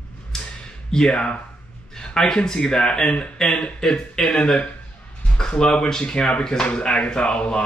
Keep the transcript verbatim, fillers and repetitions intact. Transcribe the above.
Yeah, I can see that. And and it and in the club when she came out, because it was Agatha All Along.